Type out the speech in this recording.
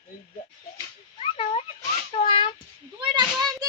দুইটা।